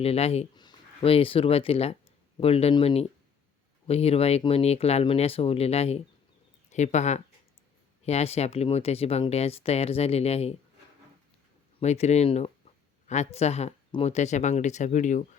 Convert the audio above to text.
आहे व हे सुरुवातीला गोल्डन मणी व हिरवा एक मणी, एक लाल मणी असं ओवलेलं आहे. हे पहा, हे अशी आपली मोत्याची बांगडी आज तयार झालेली आहे. मैत्रिणींनो, आजचा हा मोत्याच्या बांगडीचा व्हिडिओ.